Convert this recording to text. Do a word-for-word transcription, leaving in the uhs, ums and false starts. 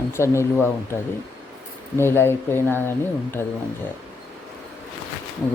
మంచిగా నిల్వ ఉంటుంది. నెల అయిపోయినా కానీ ఉంటుంది మంచిగా.